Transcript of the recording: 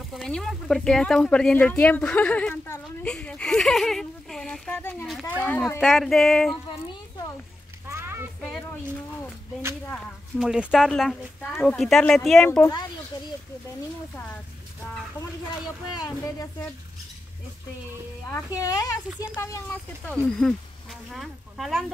Porque ya estamos perdiendo el tiempo. Pantalones y de nosotros. Buenas tardes, Buenas tardes. Con permiso. Espero y no venir a molestarla o quitarle tiempo. Al contrario, querido, que venimos a como dijera yo, pues, en vez de hacer, a que ella se sienta bien más que todo. Ajá. Jalando.